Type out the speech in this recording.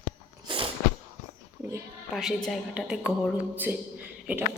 পাশের জায়গাটাতে ঘর হচ্ছে। এটা।